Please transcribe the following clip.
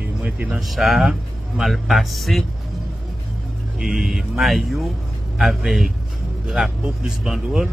Mwen te nan cha a pou m al pase mayo avèk drapo plis bandwòl.